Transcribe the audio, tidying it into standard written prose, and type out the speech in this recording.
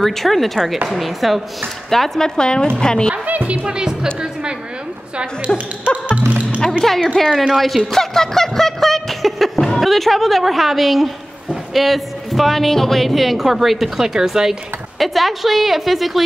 Return the target to me. So that's my plan with Penny. I'm going to keep one of these clickers in my room so I can just... Every time your parent annoys you, click, click, click, click, click. So the trouble that we're having is finding a way to incorporate the clickers. It's actually physically